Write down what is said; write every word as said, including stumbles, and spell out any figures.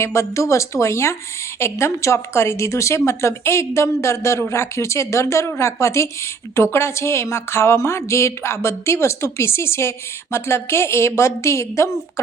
બધું વસ્તુ અહીંયા એકદમ ચોપ કરી દીધું છે, મતલબ એકદમ દરદરું રાખ્યું છે. દરદરું રાખવાથી ઢોકળા છે એમાં ખાવામાં જે આ બધી વસ્તુ પીસી છે, મતલબ કે એ બધી એકદમ.